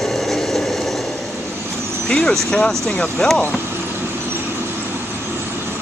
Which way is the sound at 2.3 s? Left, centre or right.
Centre.